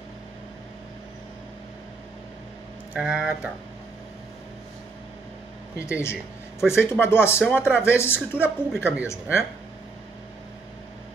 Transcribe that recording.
Ah, tá. Entendi. Foi feita uma doação através de escritura pública mesmo, né?